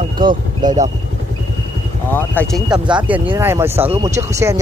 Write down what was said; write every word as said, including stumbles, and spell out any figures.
Cơ đời đầu. Đó, tài chính tầm giá tiền như thế này mà sở hữu một chiếc xe.